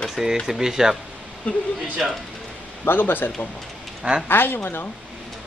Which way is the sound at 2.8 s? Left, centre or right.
Left.